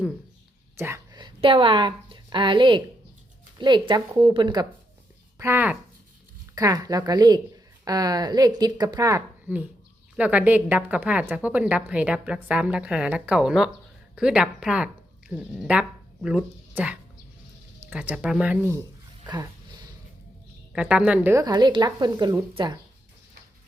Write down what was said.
จ้ะแต่ว่า เลขจับคู่เพิ่นกับ พลาด ค่ะ แล้วก็เลขติดกับพลาดนี่ แล้วก็เลขดับกับพลาดจ้ะเพราะเพิ่นดับให้ดับหลัก3หลัก5หลักเก้าเนาะคือดับพลาด ดับหลุดจ้ะ ก็จะประมาณนี้ค่ะ ก็ตามนั้นเด้อค่ะ เลขลักเพิ่นก็หลุดจ้ะ